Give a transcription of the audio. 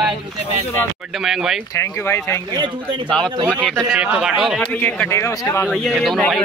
Birthday Mayank भाई। Thank you भाई, thank you. दावत तो केक तो काटो, अभी केक कटेगा उसके बाद। ये दोनों भाई।